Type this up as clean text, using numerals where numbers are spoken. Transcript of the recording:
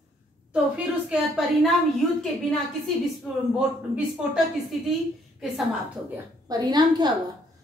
तो फिर उसके बाद परिणाम युद्ध के बिना किसी विस्फोटक स्थिति के समाप्त हो गया। परिणाम क्या हुआ?